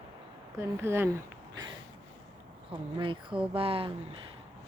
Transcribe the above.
เพื่อนๆของไมเคิลบ้าง